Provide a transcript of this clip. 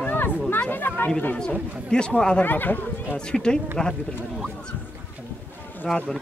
उहरू छ, निवेदनहरू छ। त्यसको आधारबाट छिट्टै राहत वितरण गर्ने योजना छ। राहत।